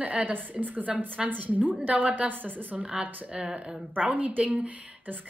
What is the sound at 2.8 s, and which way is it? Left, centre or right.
Speech, right.